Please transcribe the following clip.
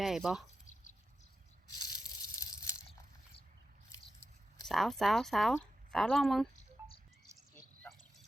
ได้บ่ สาว สาว สาว สาวลองมึง